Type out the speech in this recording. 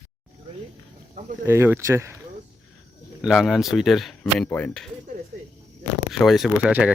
এই হচ্ছে লাঙ্গান সুইটের main point. সবাই এসে বসে আছে এক।